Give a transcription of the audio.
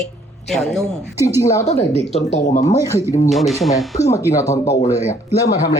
เหนียวนุ่ม จริง ๆ แล้วตั้งแต่เด็กจนโตมาไม่เคยกินน้ำเงี้ยวเลยใช่ไหมเพิ่งมากินเอาตอนโตเลยอะเริ่มมาทำ